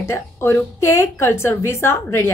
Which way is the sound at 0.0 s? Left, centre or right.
Left.